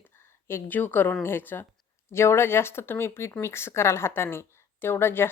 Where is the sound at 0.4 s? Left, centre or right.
Left.